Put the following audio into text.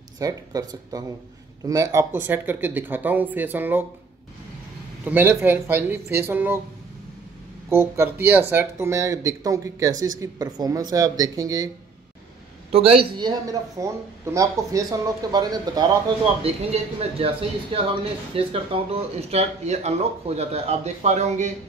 Set कर सकता हूँ। तो मैं आपको सेट करके दिखाता हूँ फेस अनलॉक। तो मैंने finally face unlock को कर दिया सेट। तो मैं देखता हूँ कि कैसी इसकी परफॉर्मेंस है, आप देखेंगे। तो गाइज़ ये है मेरा फ़ोन। तो मैं आपको फेस अनलॉक के बारे में बता रहा था। तो आप देखेंगे कि मैं जैसे ही इसके सामने फेस करता हूँ तो इंस्टेंट ये अनलॉक हो जाता है, आप देख पा रहे होंगे।